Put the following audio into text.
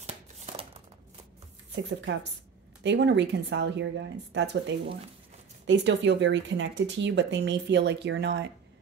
Six of Cups. They want to reconcile here, guys. That's what they want. They still feel very connected to you, but they may feel like you're not.